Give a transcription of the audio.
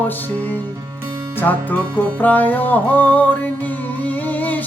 চাতক প্রায়।